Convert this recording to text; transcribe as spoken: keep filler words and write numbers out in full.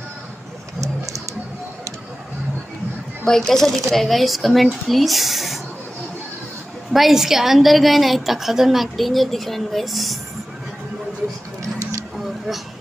भाई कैसा दिख रहा है guys, comment please. भाई इसके अंदर गए ना, इतना खतरनाक डेंजर दिख रहा है गाइस। और।